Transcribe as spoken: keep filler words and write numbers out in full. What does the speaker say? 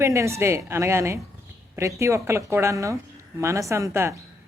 Independence day అనగానే ప్రతి ఒక్కరికి కూడాను మనసంతా.